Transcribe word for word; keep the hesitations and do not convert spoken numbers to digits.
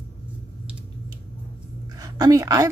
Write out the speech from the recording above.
I mean, I